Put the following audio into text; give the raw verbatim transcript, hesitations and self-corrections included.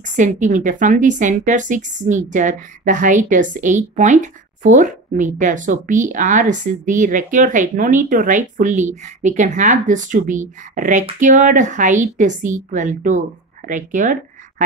Centimeter. From the center six meter, the height is eight point four meter. So P R is the required height. No need to write fully. We can have this to be required height is equal to required